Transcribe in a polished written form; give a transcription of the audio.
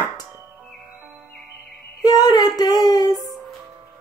Here it is.